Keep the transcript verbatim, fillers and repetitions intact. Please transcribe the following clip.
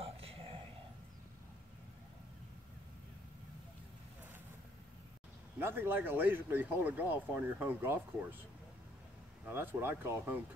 Okay. Nothing like a leisurely hole of golf on your home golf course. Now that's what I call home.